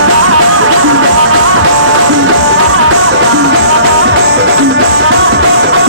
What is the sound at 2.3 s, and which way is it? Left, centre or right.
Music, right.